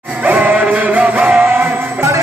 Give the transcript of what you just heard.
Hare Rama.